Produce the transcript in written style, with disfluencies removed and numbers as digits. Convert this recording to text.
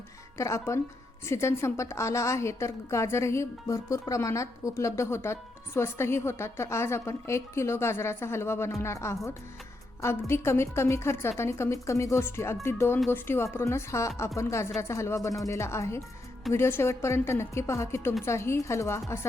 तर आपण सीझन संपत आला आहे, तर गाजरही भरपूर प्रमाणात उपलब्ध होतात, स्वस्तही होतात. तर आज आपण 1 किलो गाजराचा हलवा बनवणार आहोत. अगदी कमीत कमी खर्चात आणि कमीत कमी गोष्टी, अगदी 2 गोष्टी वापरूनच हा आपण गाजराचा हलवा बनवलेला आहे. व्हिडिओ शेवटपर्यंत नक्की पहा की तुमचाही हलवा असा.